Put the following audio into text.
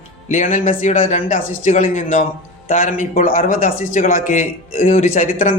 Lionel മെസ്സിയുടെ 2 അസിസ്റ്റുകളിൽ നിന്നും താരം ഇപ്പോൾ 60 അസിസ്റ്റുകളാക്കി ഒരു ചരിത്രം.